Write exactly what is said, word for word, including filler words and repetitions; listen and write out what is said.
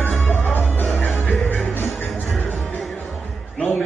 No.